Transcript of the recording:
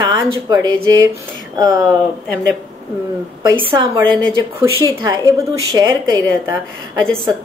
સાંજ પડે, જે એમને પૈસા મળે ને જે ખુશી થાય, એ બધું શેર કરી રહ્યા હતા. આજે.